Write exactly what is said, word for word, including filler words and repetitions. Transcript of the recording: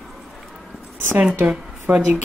Center for the.